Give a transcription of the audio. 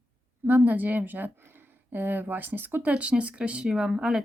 Mam nadzieję, że właśnie skutecznie skreśliłam, ale